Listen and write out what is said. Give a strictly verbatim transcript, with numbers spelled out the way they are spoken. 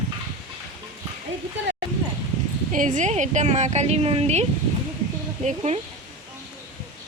এই যে এটা মা কালী মন্দির, দেখুন।